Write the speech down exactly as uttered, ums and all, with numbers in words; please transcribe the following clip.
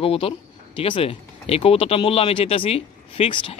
কবুতর, ঠিক আছে। এই কবুতরটার মূল্য আমি চাইতেছি ফিক্সড।